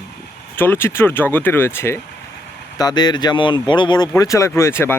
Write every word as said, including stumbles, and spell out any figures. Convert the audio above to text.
চলচ্চিত্র জগতে রয়েছে, তাদের যেমন বড় বড় পরিচালক রয়েছে।